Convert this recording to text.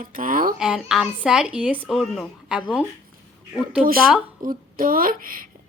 তাকাও। And answer yes or no, এবং উত্তর দাও। উত্তর।